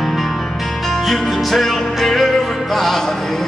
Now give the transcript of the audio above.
You can tell everybody.